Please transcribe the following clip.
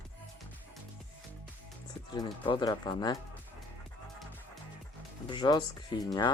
Cytryny podrapane. Brzoskwinia.